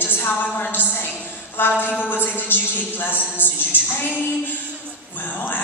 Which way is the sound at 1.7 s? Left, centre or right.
Left.